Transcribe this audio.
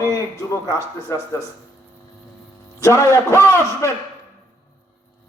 অনেক যুবক আসতেছে আস্তে আস্তে, যারা এখনো আসবেন।